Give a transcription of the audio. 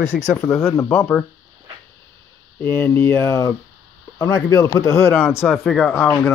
Obviously, except for the hood and the bumper. And the I'm not gonna be able to put the hood on until I figure out how I'm gonna